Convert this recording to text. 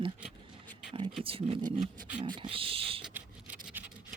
না, আর কিছু মেলেনি। 28।